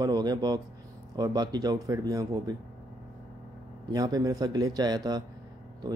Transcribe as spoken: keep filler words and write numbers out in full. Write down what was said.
हो गए बॉक्स और बाकी जो आउटफिट भी हैं वो भी। यहाँ पे मेरे साथ ग्लिच आया था तो।